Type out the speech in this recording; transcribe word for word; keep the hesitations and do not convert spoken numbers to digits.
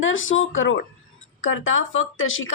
પંદરસો કરોડ કરતા ફક્ત શિકાર.